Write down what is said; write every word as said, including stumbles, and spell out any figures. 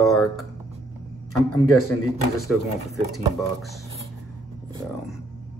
Dark. I'm, I'm guessing these are still going for fifteen bucks. You know.